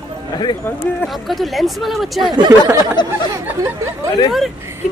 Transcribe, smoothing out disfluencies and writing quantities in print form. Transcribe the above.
अरे आपका तो लेंस वाला बच्चा है। अरे।